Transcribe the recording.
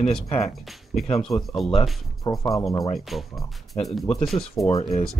In this pack, it comes with a left profile and a right profile. And what this is for is